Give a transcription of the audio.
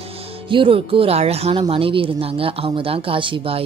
இவருக்கு ஒரு அழகான மனைவி இருந்தாங்க. அவங்க தான் காஷிபாய்.